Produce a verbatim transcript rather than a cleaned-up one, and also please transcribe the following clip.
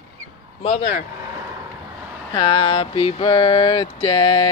Mother. Happy birthday.